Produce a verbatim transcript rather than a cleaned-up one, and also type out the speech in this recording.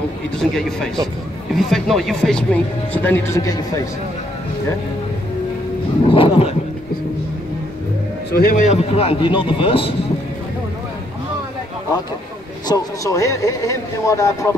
He doesn't get your face. If you face, no, you face me, so then he doesn't get your face. Yeah? So here we have a Quran. Do you know the verse? Okay. So, so here, here, here what our problem.